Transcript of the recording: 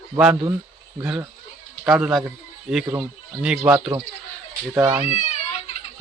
बांधून घर काढू लागेल, एक रूम आणि एक बाथरूम इथं. आणि.